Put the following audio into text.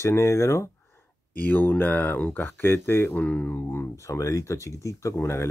Negro y un casquete, un sombrerito chiquitito, como una